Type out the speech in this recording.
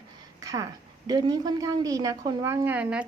ค่ะ เดือนนี้ค่อนข้างดีนะ คนว่างงานนะ